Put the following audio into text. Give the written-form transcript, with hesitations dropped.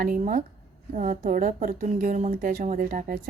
आणि मग थोडं परतून घेऊन मग त्याच्यामध्ये टाकायचं.